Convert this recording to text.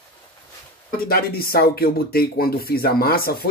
A quantidade de sal que eu botei quando fiz a massa foi